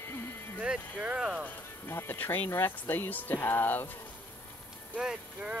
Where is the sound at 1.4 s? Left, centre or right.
Left.